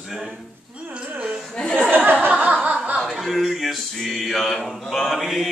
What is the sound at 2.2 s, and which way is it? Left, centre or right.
Chuckle, right.